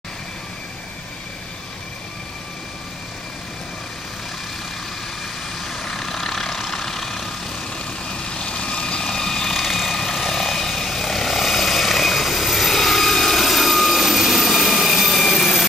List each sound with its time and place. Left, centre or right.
5.6 s vehicle: centre
7.7 s vehicle: left
9.1 s vehicle: centre
9.5 s vehicle: centre